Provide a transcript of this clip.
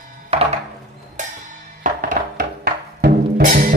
(no speech)